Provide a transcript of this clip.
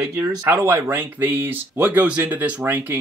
Figures. How do I rank these? What goes into this ranking?